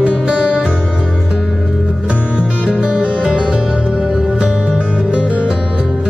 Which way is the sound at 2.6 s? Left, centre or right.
Centre.